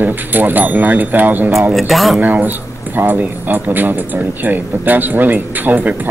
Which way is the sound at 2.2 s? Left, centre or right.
Right.